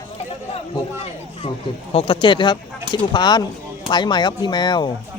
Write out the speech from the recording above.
6-7 6-7ครับ ชิดภูพานไปใหม่ครับพี่แมว